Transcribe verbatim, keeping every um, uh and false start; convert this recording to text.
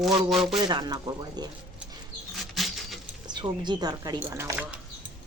বড় বড় করে রান্না করবো আজকে, সবজি তরকারি বানাবো।